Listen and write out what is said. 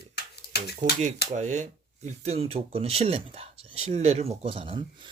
고객과의 1등 조건은 신뢰입니다. 신뢰를 먹고 사는.